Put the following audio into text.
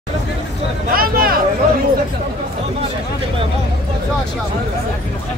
למה?